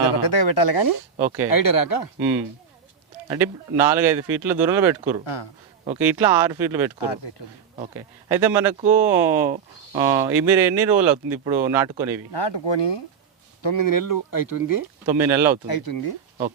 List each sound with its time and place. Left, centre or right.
0.2 s speech: left
1.2 s speech: centre
1.5 s speech: left
3.2 s speech: centre
5.2 s speech: left
5.8 s speech: centre
12.3 s speech: left
15.0 s speech: centre
15.6 s speech: left